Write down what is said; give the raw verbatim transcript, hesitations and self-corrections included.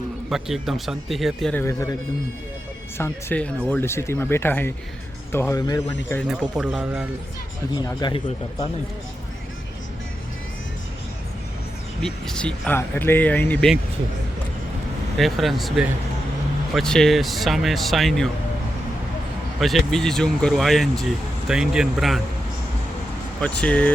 બાકી એકદમ શાંતિ છે અત્યારે, વેધર એકદમ શાંત છે અને ઓલ્ડ સિટીમાં બેઠા છે. તો હવે મહેરબાની કરીને પોપટલાલ અહીં આગાહી કોઈ કરતા નહીં. B C R એટલે એ અહીંની બેંક છે, રેફરન્સ બેંક. પછી સામે સાઇન્યો, પછી એક બીજી ઝૂમ કરું, ING, the Indian brand. પછી.